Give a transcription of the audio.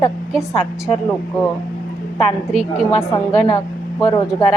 टक्के साक्षर लोक तांत्रिक किंवा संगणक व रोजगारा.